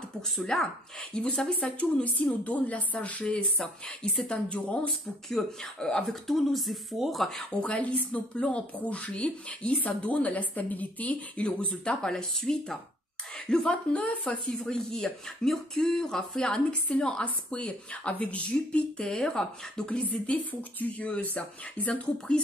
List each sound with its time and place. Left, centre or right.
0.5 s a woman's voice: centre
1.5 s a woman's voice: left
5.4 s speech: centre
5.8 s a woman's voice: centre
6.0 s speech: centre
7.6 s a woman's voice: left
11.4 s a woman's voice: left
18.9 s speech: centre
19.9 s a woman's voice: left